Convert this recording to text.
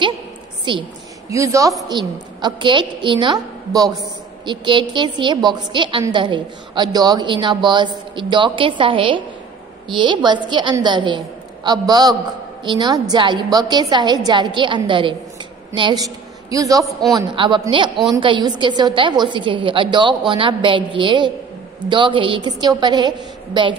Okay, see, use of in. A cat in a box, ये cat कैसी है? Box के अंदर है। A dog in a bus, ये डॉग कैसा है? ये बस के अंदर है। A bug in a jar, ये बग कैसा है? जार के अंदर है। Next, use of on. अब अपने ऑन का यूज कैसे होता है वो सीखेंगे। A dog on a bed, ये डॉग है, ये किसके ऊपर है? बेड।